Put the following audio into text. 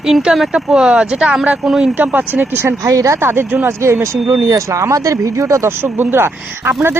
Income একটা যেটা আমরা কোনো ইনকাম পাচ্ছি না কিষাণ ভাইয়েরা, তাদের জন্য আজকে এই মেশিনগুলো নিয়ে আসলাম। আমাদের ভিডিওটা দর্শক বন্ধুরা আপনাদের।